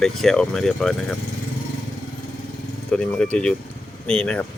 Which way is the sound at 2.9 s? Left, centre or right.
Centre.